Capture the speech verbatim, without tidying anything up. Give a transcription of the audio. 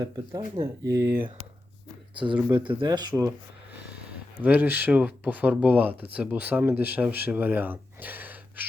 Питання і це зробити дешево, вирішив пофарбувати. Це був найдешевший варіант.